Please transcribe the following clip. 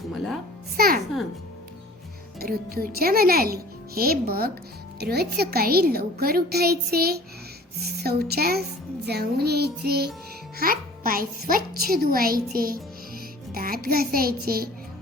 मला सांग. सांग. ऋतुजा म्हणाली, हे बघ, रोज सकाळी लवकर उठायचे, शौचास जाऊन यायचे, हात पाय स्वच्छ धुवायचे, दात घासायचे.